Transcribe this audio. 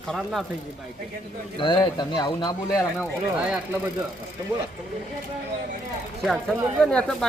ખરાબ ના થઈ ગઈ બાઈક. એ તમે આવું ના બોલો યાર, અમે વપરાય આટલો બધો. સેન્સર મૂકજો ને તો.